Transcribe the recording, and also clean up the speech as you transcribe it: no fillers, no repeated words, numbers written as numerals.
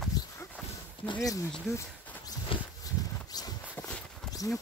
Наверное, ждут. Ну,